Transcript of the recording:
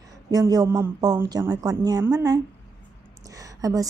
យើងយកមកបំពងចឹងឲ្យគាត់ញ៉ាំណាហើយបើ។